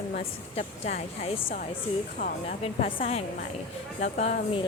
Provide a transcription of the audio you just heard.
มาจับจ่ายใช้สอยซื้อของนะ เป็นพลาซ่าแห่งใหม่ แล้วก็มี